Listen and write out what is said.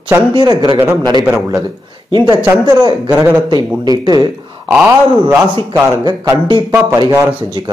சந்திர கிரகணம் நடைபெற உள்ளது. இந்த சந்திர கிரகணத்தை முன்னிட்டு 6 ராசிக்காரங்க கண்டிப்பா பரிகாரம் செஞ்சுக்கணும்.